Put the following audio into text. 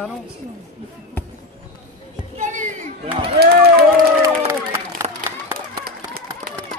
Bravo.